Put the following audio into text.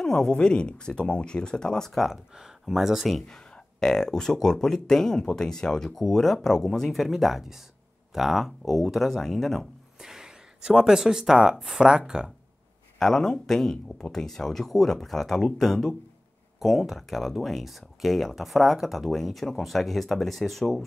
Não é o Wolverine, se tomar um tiro você está lascado. Mas assim, o seu corpo ele tem um potencial de cura para algumas enfermidades, tá? Outras ainda não. Se uma pessoa está fraca, ela não tem o potencial de cura, porque ela está lutando contra aquela doença, ok? Ela está fraca, está doente, não consegue restabelecer seu